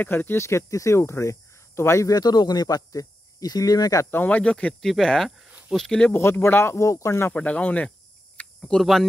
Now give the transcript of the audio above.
खर्चे इस खेती से उठ रहे, तो भाई वे तो रोक नहीं पाते। इसीलिए मैं कहता हूँ भाई जो खेती पे है उसके लिए बहुत बड़ा वो करना पड़ेगा उन्हें, कुर्बानी।